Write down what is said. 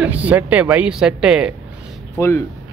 Set है भाई, set है फुल।